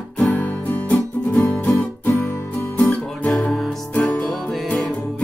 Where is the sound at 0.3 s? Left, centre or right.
Left.